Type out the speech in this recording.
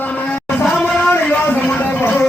சாமராணி வாசம்.